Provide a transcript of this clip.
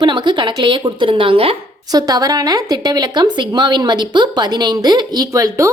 நமக்கு கணக்கிலேயே கொடுத்துருந்தாங்க. ஸோ தவறான திட்டவிலக்கம் சிக்மாவின் மதிப்பு 15 ஈக்குவல் டு.